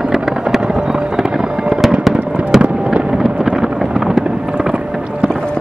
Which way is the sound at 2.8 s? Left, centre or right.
Right.